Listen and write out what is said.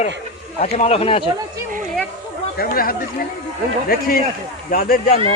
আছে মাল ওখানে আছে। দেখছি যাদের যা।